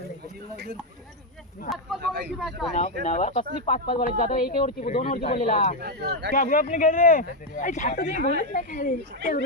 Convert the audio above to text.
पुन्हा कसली पाच पाच बॉल जातो, एक वरची दोन वरची बोललेला. बोलत नाही काय रे.